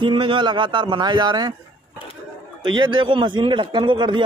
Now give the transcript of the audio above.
Machine में जो है लगातार बनाए जा रहे हैं। तो ये देखो मशीन के ढक्कन को कर दिया।